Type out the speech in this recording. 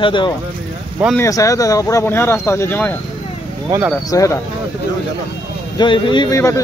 ଦେଖ, ବନ୍ଦ ନି, ସେ ଦେଖ, ପୁରା ବଢ଼ିଆ ରାସ୍ତା ଅଛେ, ଯିମା ବନ୍ଦ ଆଡ଼େ, ସେଟା। ଯୋ ଇ ବାଟେ।